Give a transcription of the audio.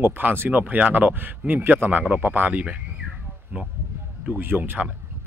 ကို ဖန်ဆင်းသောဘုရားကတော့ နင့်ပြဿနာကတော့ ပါးပါးလေးပဲနော်။ သူ့ကို ယုံချလိုက်။